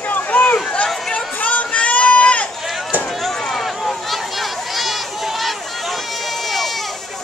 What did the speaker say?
Let's go, Comets!